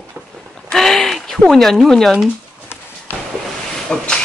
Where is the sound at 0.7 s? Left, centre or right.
Centre.